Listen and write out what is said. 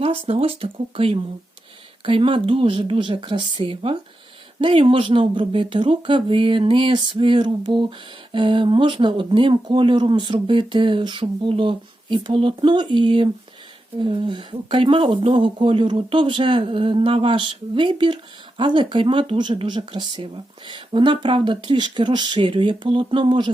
На ось таку кайму. Кайма дуже-дуже красива. Нею можна обробити рукави, низ виробу, можна одним кольором зробити, щоб було і полотно, і кайма одного кольору. То вже на ваш вибір, але кайма дуже-дуже красива. Вона, правда, трішки розширює полотно, може.